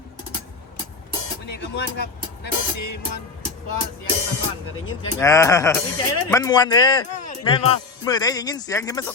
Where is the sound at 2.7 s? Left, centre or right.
Left.